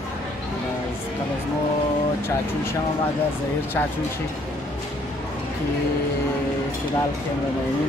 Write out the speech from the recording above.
باز قد از مو چاچوی شی هم آمده، ظهیر چاچوی شی که فی الحال کیمره مینی.